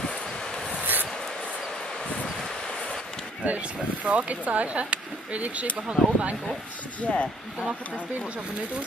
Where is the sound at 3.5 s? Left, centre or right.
Right.